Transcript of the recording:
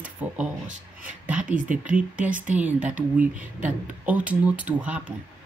For us. That is the greatest thing that ought not to happen.